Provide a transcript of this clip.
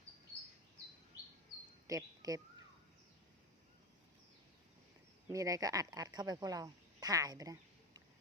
เก็บเก็บ มีอะไรก็อัดอัดเข้าไปพวกเราถ่ายไปนะ